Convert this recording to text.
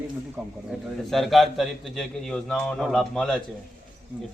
બધું કામ કરવાનું. સરકાર તરફથી જે કે યોજનાઓનો લાભ મળે છે.